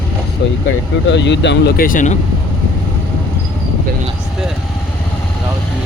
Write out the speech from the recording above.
So ఇక్కడ ఎట్లుంటో చూద్దాం location. ఇక్కడ నచ్చితే రావచ్చు.